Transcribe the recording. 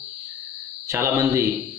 చాలామంది.